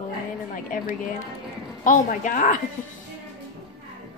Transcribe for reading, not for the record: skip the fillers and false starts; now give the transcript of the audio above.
Name in like every game. Oh my god.